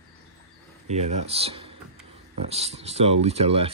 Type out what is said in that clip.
Yeah, that's still a litre left.